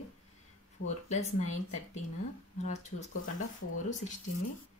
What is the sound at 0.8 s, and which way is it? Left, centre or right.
Speech, centre.